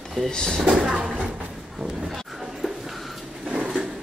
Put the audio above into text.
Yes.